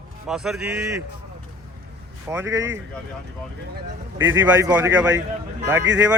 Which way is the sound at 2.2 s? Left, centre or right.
Centre.